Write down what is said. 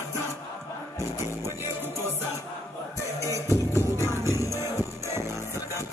Mwenye kukosa.